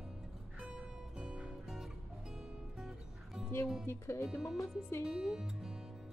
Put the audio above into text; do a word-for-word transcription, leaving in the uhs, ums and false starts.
这无敌可爱的猫猫是谁？